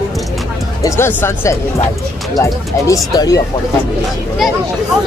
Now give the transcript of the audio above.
It's gonna sunset in like at least 30 or 45 minutes.